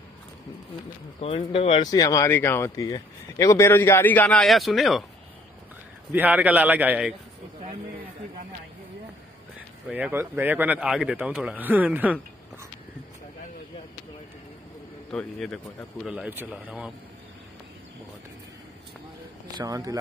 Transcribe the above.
Controversy हमारी कहाँ होती है। एगो बेरोजगारी गाना आया, सुने हो? बिहार का लाला गाया एक। भैया को ना आग देता हूँ थोड़ा। तो ये देखो यार, पूरा लाइव चला रहा हूँ आप, बहुत ही शांत।